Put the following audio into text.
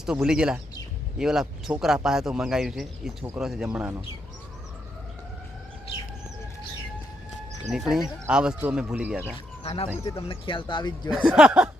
તો ભૂલી ગયેલા. એ ઓલા છોકરા પાસે તો મંગાવ્યું છે, એ છોકરો છે જમણાનો. તો નીકળી આ વસ્તુ અમે ભૂલી ગયા હતા. આના પરથી તમને ખ્યાલ તો આવી જ ગયો હશે.